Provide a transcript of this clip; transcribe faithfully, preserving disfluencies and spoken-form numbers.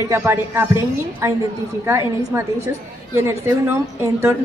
Perquè aprenguin a identificar en ells mateixos i en el seu entorn.